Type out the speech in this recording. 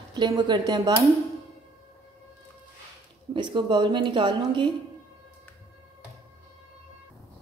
Flame को करते हैं बंद। मैं इसको बाउल में निकाल लूँगी।